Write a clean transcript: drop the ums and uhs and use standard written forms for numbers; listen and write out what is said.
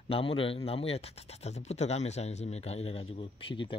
나무에 탁탁탁탁 붙어가면서 아니습니까? 이래가지고 피기 때문에.